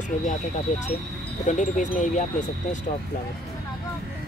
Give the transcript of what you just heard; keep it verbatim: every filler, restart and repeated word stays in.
इसमें भी आते हैं काफ़ी अच्छे। तो ट्वेंटी रुपीज़ में ये भी आप ले सकते हैं स्टॉक फ्लावर।